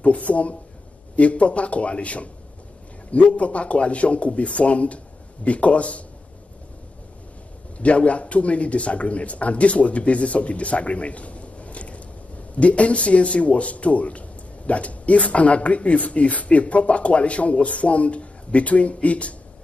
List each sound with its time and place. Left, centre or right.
0.0 s speech: left
7.8 s speech: left